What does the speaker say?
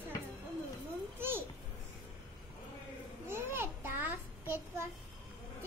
Tree. We were task it was.